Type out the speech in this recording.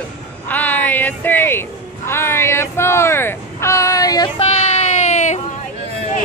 Are you 3? Are you 4? Are you 5?